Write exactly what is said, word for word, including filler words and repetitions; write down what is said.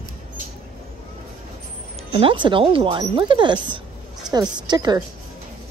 And that's an old one. Look at this. It's got a sticker.